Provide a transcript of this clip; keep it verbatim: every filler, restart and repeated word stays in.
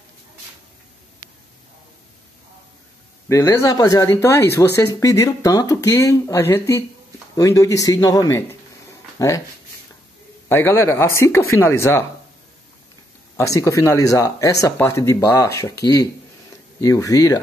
Beleza, rapaziada? Então é isso. Vocês pediram tanto que a gente eu endoideci novamente, né? Aí, galera, assim que eu finalizar, assim que eu finalizar essa parte de baixo aqui e o vira,